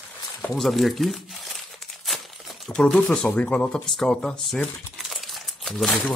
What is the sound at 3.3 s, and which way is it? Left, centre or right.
Speech, centre.